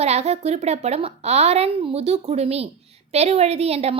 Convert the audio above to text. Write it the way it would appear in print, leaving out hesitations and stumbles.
குறிப்பிடப்படும் ஆரன் முதுகுடுமி பெருவழுதி என்ற.